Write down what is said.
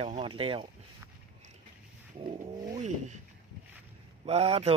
ฮอดแล้ว โอ้ย ว้าโธ่